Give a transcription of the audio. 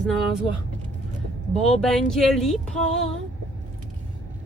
Znalazła. Bo będzie lipa.